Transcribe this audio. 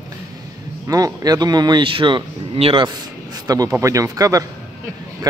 Ну, я думаю, мы еще не раз с тобой попадем в кадр.